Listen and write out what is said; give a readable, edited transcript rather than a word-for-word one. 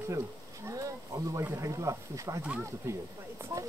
Too. On the way to Hay Bluff, this badger just appeared.